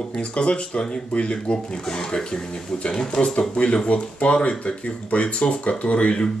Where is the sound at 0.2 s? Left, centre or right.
Left.